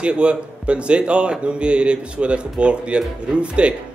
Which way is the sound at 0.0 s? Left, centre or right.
Right.